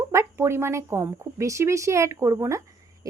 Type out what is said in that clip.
But পরিমাণে কম, খুব বেশি বেশি অ্যাড করব না।